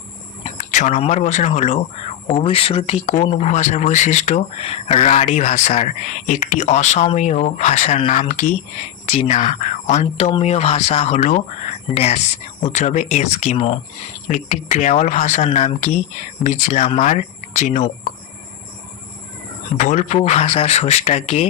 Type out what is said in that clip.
6 নম্বর প্রশ্ন হলো, অভিশ্রুতি কোন উপভাষার বৈশিষ্ট্য? রাঢ়ী ভাষার। একটি অসমীয় ভাষার নাম কি? চীনা। অন্তমীয় ভাষা হলো ড্যাশ। উত্তর হবে এস্কিমো। একটি ক্রেওল ভাষার নাম কি? বিচলামার চিনুক। ভোলপুক ভাষার স্রষ্টাকে?